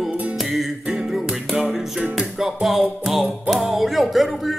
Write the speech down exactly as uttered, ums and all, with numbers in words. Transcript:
De vidro em nariz e pica-pau, pau, pau. E eu quero ver.